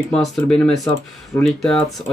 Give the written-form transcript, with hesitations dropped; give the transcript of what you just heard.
Master benim hesap. Rulik'te at.